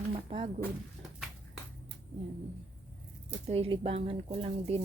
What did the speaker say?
Mapagod. Yan. Ito'y libangan ko lang din.